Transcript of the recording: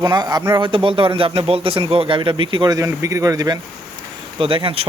না। আপনারা হয়তো বলতে পারেন যে আপনি বলতেছেন গাভীটা বিক্রি করে দিবেন, বিক্রি করে দিবেন। তো দেখেন।